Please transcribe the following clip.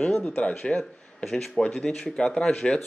O trajeto, a gente pode identificar trajetos.